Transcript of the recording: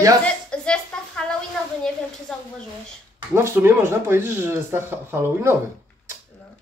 Zestaw halloweenowy, nie wiem, czy zauważyłeś. No w sumie można powiedzieć, że zestaw halloweenowy. No.